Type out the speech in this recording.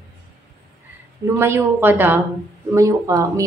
Lumayo ka daw. Lumayo ka.